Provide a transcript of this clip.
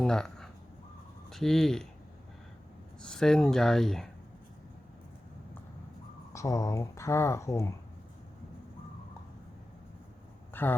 ณะ ที่ เส้นใย ของผ้าห่ม